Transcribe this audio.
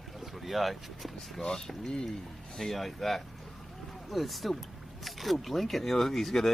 That's what he ate, this guy. Jeez. He ate that. Well, it's still blinking. Yeah, look, he's got